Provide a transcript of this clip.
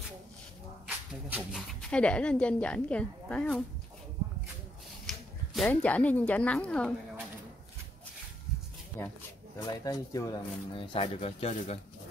Mấy cái thùng này. Hay để lên trên chảnh kìa, tới không? Để lên chảnh đi, trên chảnh nắng hơn. Nha, từ đây tới trưa là mình xài được rồi, chơi được rồi.